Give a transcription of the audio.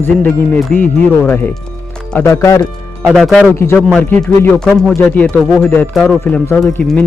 ज़िंदगी में भी हीरो रहे। अदाकारों की जब मार्केट वैल्यू कम हो जाती है तो वो हिदायतकारों फिल्मसाजों की।